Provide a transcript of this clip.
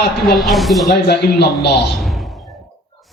ওয়াল আরদিল গায়বা ইল্লাল্লাহ।